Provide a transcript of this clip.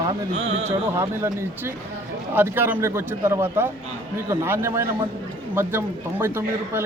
హామీలు ఇప్పుడు ఇచ్చాడు. హామీలన్నీ ఇచ్చి అధికారంలోకి వచ్చిన తర్వాత మీకు నాణ్యమైన మద్యం 99 రూపాయలు.